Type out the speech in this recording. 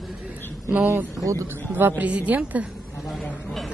Но будут два президента.